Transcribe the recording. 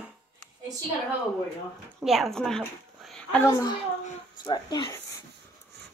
And she got a hoverboard, y'all. Yeah, with my hoverboard. I don't know. It's right there.